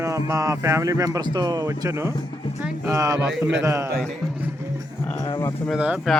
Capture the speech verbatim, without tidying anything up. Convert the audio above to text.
మా ఫ్యామిలీ మెంబర్స్తో వచ్చాను. ఆ, మొత్తం మీద ఆ, మొత్తం మీద.